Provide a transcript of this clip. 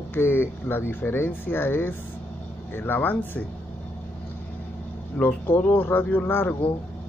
Que la diferencia es el avance. Los codos radio largo.